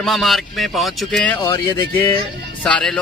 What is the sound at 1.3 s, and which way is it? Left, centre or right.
Speech, centre.